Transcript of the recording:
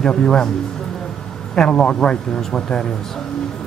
PWM. Analog write there is what that is.